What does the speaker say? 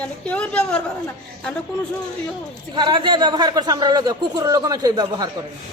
কেউ ব্যবহার করে না, আমরা কোনো তারা যে ব্যবহার করছে আমরা লোক কুকুর লোক সেই ব্যবহার করে।